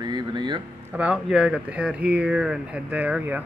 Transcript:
Even to you? About, yeah, I got the head here and head there, yeah.